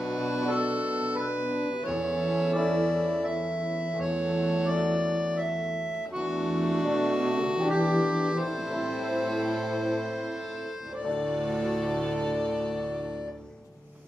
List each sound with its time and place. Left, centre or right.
0.2 s music: centre
1.9 s organ: centre
2.6 s organ: centre
5.1 s music: centre
6.3 s organ: centre
8.7 s music: centre
11.3 s music: centre